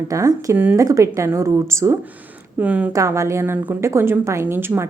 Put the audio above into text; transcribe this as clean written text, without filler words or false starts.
కిందకు పెట్టాను రూట్స్. కావాలి అని అనుకుంటే కొంచెం పైనుంచి మట్టి.